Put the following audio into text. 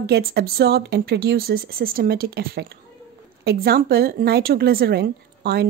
Gets absorbed and produces systematic effect. Example, nitroglycerin ointment.